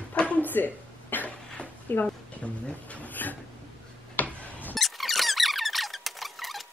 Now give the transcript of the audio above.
팔꿈치. 이건 귀엽네.